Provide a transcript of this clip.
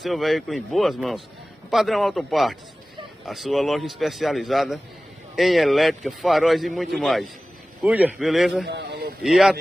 Seu veículo em boas mãos. Padrão Autopartes, a sua loja especializada em elétrica, faróis e muito mais. Cuida, beleza? E